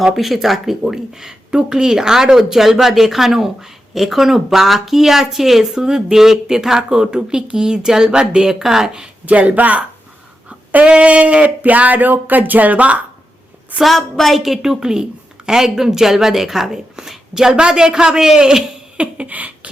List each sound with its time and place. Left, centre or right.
0.0 s speech: centre
9.2 s speech: right
13.8 s a woman's voice: centre; by 19.7 s right